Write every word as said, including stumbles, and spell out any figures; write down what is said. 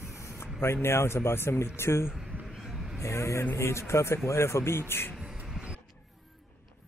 Right now it's about seventy-two, and it's perfect weather for beach.